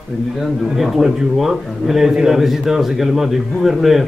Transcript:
Résidence du roi. Du roi. Elle a été la résidence également des gouverneurs.